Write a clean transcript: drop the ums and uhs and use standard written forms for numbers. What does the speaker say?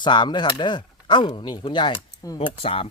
3นะครับเด้อเอ้านี่คุณยาย63